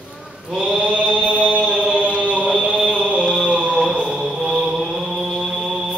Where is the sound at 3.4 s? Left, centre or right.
Right.